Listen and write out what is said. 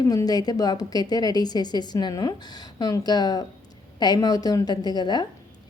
ముందైతే బాబుకి అయితే రెడీ చేసేసినాను. ఇంకా టైం అవుతూ ఉంటుంది కదా.